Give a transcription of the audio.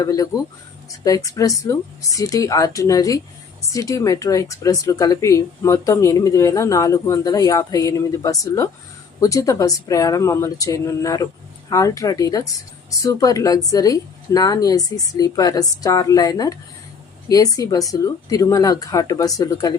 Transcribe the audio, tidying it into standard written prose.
వెలుగు ఎక్స్ప్రెస్లు, city ordinary, city metro ఎక్స్ప్రెస్లు కలిపి మొత్తం 8458 బస్సుల్లో ఉచిత బస్సు ప్రయాణం అమలు చేయనున్నారు. Ultra deluxe, super luxury, non AC sleeper, star liner, AC బస్సులు, తిరుమల ఘాట్ బస్సులు కలిపి.